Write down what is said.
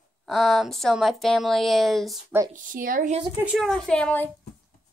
So my family is right here. Here's a picture of my family.